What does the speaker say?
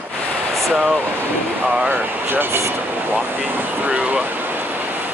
So we are just walking through.